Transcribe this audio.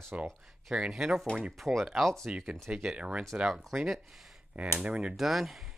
Nice little carrying handle for when you pull it out so you can take it and rinse it out and clean it. And then when you're done,